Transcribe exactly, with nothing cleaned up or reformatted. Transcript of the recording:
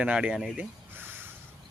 నాడి అనేది.